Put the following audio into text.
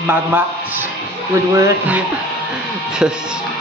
Mad Max would work.